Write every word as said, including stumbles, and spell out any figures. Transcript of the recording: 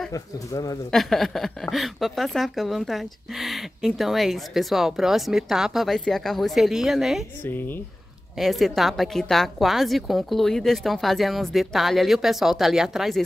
Não dá nada. Pode passar, fica à vontade. Então é isso, pessoal. Próxima etapa vai ser a carroceria, né? Sim. Essa etapa aqui tá quase concluída. Estão fazendo uns detalhes ali. O pessoal tá ali atrás.